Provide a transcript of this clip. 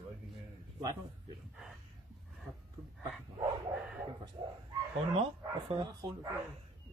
Laat maar. Pak het maar. Pak hem vast. Gewoon normaal? Of, Ja, gewoon.